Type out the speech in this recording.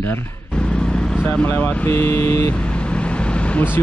Saya melewati Museum.